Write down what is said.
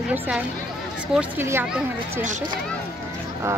से आए हैं, स्पोर्ट्स के लिए आते हैं बच्चे यहाँ पे।